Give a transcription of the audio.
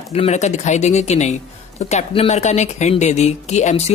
Captain America दिखाई देंगे कि नहीं। तो कैप्टन अमेरिका ने एक हिंट दे दी कि MCU।